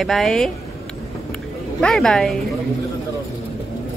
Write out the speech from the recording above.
Bye bye bye.